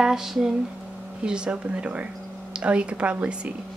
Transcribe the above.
Sebastian, he just opened the door. Oh, you could probably see.